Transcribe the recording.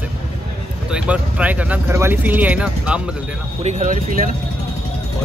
तो एक बार ट्राई करना, घर वाली फील नहीं आई ना, नाम बदल देना, पूरी घर वाली फील है ना।